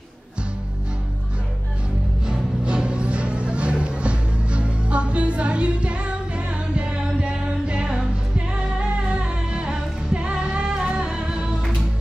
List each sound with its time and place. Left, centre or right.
2.2 s music: centre